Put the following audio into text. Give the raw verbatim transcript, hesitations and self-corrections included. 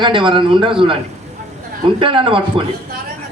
ఎవరన్నా ఉండరు చూడండి, ఉంటే నన్ను పట్టుకోండి.